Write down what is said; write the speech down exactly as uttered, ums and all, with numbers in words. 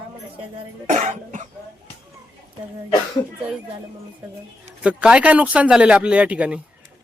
आम्हाला शेजाऱ्यांनी कळवलं, सगळं जळीत झालं म्हणून सगळं. तर काय काय नुकसान झालेलं आहे आपल्या या ठिकाणी?